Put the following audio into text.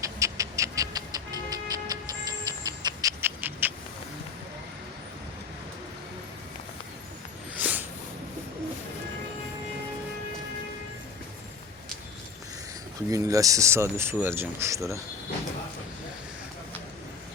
Bugün ilaçsız sade su vereceğim kuşlara.